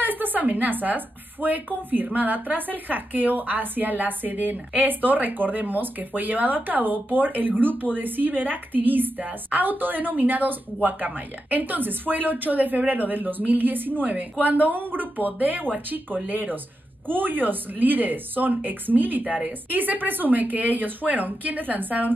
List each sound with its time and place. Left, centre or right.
0.0 s a woman's voice: right